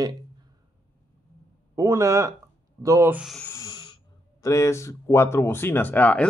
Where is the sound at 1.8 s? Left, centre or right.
Right.